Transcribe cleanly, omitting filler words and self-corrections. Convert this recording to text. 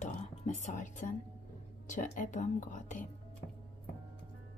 Me salcën që e bëmë gati.